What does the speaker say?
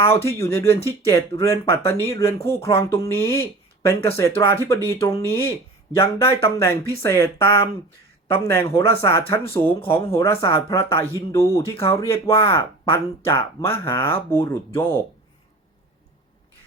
าวที่อยู่ในเรือนที่ 7 เรือนปัตตานีเรือนคู่ครองตรงนี้ เป็นเกษตราธิบดีตรงนี้ ยังได้ตำแหน่งพิเศษตามตำแหน่งโหราศาสตร์ชั้นสูงของโหราศาสตร์พระตะฮินดูที่เขาเรียกว่าปัญจมหาบุรุษโยก